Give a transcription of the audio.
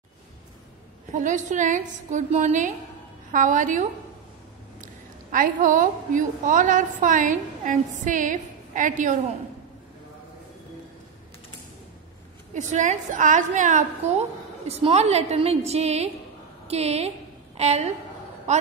Hello students, good morning. How are you? I hope you all are fine and safe at your home. Students, आज मैं आपको small letter में J, K, L और